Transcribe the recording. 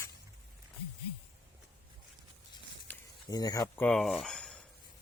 นี่นะครับก็